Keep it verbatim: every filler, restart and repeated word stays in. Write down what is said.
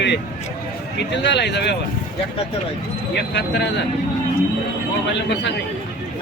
किती झाला याचा व्यवहार? एकाहत्तर. एकाहत्तर हजार. मोबाईल नंबर सांगा.